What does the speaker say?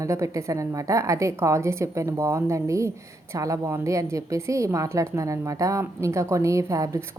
పెట్టేశాను అనమాట. అదే కాల్ చేసి చెప్పాను, బాగుందండి చాలా బాగుంది అని చెప్పేసి మాట్లాడుతున్నాను అనమాట. ఇంకా కొన్ని ఫ్యాబ్రిక్స్.